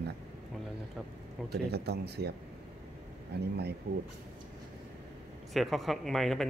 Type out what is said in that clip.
หมดแล้วนะครับโอเค ตัวนี้ก็ต้องเสียบ อันนี้ไมค์พูด เสียบเข้าข้างไมค์ต้องเป็น